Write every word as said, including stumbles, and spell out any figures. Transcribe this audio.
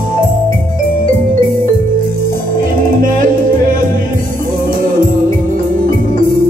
In dance where people.